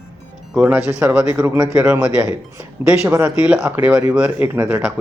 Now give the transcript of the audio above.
कोरोनाचे सर्वाधिक रुग्ण केरळमध्ये आहेत. देशभरातील आकडेवारीवर एक नजर टाकू.